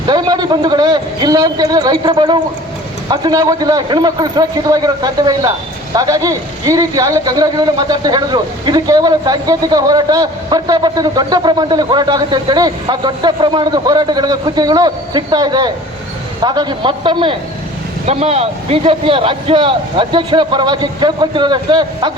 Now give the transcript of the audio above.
ದಯಮಾಡಿ ಬಂಧುಗಳೇ, ಇಲ್ಲ ಅಂತ ಹೇಳಿದ್ರೆ ರೈತರ ಬಾಳು ಹಸನಾಗೋದಿಲ್ಲ, ಹೆಣ್ಮಕ್ಳು ಸುರಕ್ಷಿತವಾಗಿರೋ ಸಾಧ್ಯವೇ ಇಲ್ಲ. ಹಾಗಾಗಿ ಈ ರೀತಿ ಆಗಲೇ ಗಂಗರಾಜರು ಮಾತಾಡ್ತಾ ಹೇಳಿದ್ರು, ಇದು ಕೇವಲ ಸಾಂಕೇತಿಕ ಹೋರಾಟ, ಬರ್ತಾ ಬರ್ತಾ ಇದು ದೊಡ್ಡ ಪ್ರಮಾಣದಲ್ಲಿ ಹೋರಾಟ ಆಗುತ್ತೆ ಅಂತೇಳಿ ಆ ದೊಡ್ಡ ಪ್ರಮಾಣದ ಹೋರಾಟಗಳ ಸೂಚನೆಗಳು ಸಿಗ್ತಾ ಇದೆ. ಹಾಗಾಗಿ ಮತ್ತೊಮ್ಮೆ ನಮ್ಮ ಬಿಜೆಪಿಯ ರಾಜ್ಯ ಅಧ್ಯಕ್ಷರ ಪರವಾಗಿ ಕೇಳ್ಕೊಳ್ತಿರೋದಷ್ಟೇ.